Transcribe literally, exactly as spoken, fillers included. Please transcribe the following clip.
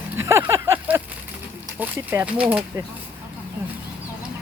หกสิบแปดหมู่หกเด้